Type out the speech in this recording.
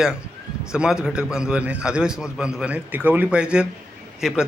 समाज घटक बांधवाने, आदिवासी समाज बांधवाने टिकवली पाहिजे. हे.